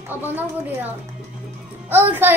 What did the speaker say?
O bana vuruyor.